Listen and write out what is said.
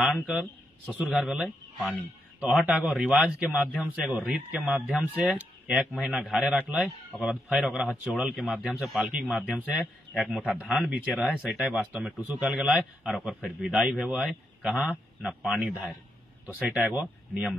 धान कर ससुर घर भेलै पानी। तो ओहटा एगो रिवाज के माध्यम से, एगो रीत के माध्यम से एक महीना घरे रखलै, ओकर बाद फेर ओकरा चौड़ल के माध्यम से, पालकी के माध्यम से एक मुठा धान बीचे रहे, सैटा वास्तव में टुसु कहल गेलै। और ओकर फेर विदाई भेबो है कहाँ ना पानी धार। तो सैटा एगो नियम।